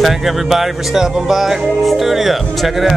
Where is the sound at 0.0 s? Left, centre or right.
Centre.